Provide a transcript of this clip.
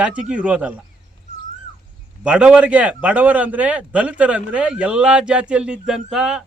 ಜಾತಿಗೆ ಇರೋದಲ್ಲ. ಬಡವರಿಗೆ, ಬಡವರಂದ್ರೆ ದಲಿತರಂದ್ರೆ ಎಲ್ಲ ಜಾತಿಯಲ್ಲಿದ್ದಂಥ.